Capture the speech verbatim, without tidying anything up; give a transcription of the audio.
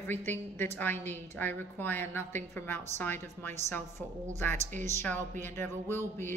Everything that I need. I require nothing from outside of myself, for all that is, shall be, and ever will be.